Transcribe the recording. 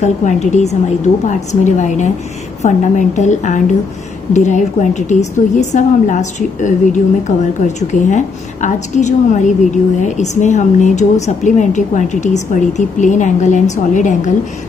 Quantities हमारी दो parts में डिवाइड हैं, fundamental and derived quantities. तो ये सब हम लास्ट वीडियो में कवर कर चुके हैं। आज की जो हमारी वीडियो है इसमें हमने जो सप्लीमेंट्री क्वांटिटीज़ पढ़ी थी, plane angle and solid angle,